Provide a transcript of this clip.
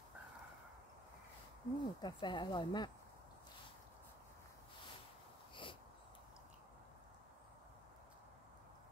กาแฟอร่อยมาก